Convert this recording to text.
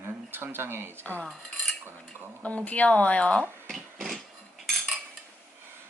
천장에 이제 거는 거. 너무 귀여워요.